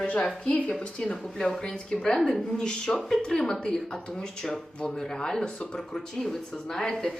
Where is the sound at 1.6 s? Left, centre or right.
Left.